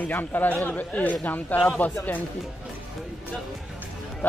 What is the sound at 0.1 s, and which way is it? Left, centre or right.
A man's voice, left.